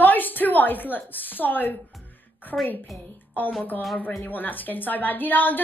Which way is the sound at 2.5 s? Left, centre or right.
Centre.